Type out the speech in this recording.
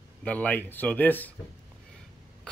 The light. So this